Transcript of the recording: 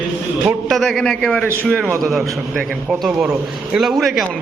ঠোঁটটা দেখেন একেবারে শুয়ের মতো দর্শক, দেখেন কত বড়। এগুলো উড়ে কেমন?